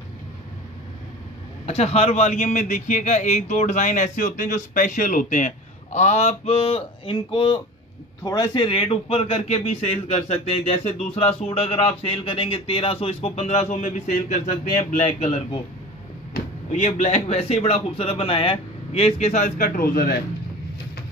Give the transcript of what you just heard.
अच्छा, हर वॉल्यूम में देखिएगा एक दो डिज़ाइन ऐसे होते हैं जो स्पेशल होते हैं। आप इनको थोड़ा से रेट ऊपर करके भी सेल कर सकते हैं। जैसे दूसरा सूट अगर आप सेल करेंगे 1300, इसको 1500 में भी सेल कर सकते हैं ब्लैक कलर को। ये ब्लैक वैसे ही बड़ा खूबसूरत बनाया है। ये इसके साथ इसका ट्राउज़र है।